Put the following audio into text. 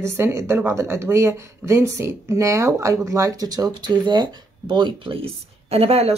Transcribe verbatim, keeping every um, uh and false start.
Medicine، اداله بعض الأدوية. Then said, "Now I would like to talk to the boy, please." أنا بقى لو.